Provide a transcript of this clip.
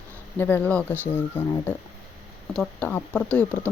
പിന്നെ വെള്ളമൊക്കെ ശേഖരിക്കാനായിട്ട് തൊട്ട് അപ്പുറത്തും ഇപ്പുറത്തും.